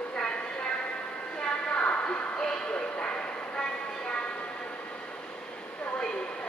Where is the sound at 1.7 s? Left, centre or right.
Left.